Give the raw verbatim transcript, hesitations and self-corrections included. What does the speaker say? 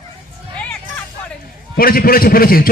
পড়েছে, পড়েছে, পড়েছে।